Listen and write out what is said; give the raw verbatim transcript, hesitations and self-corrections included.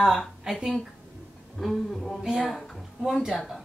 I think Mm, yeah, womdaka.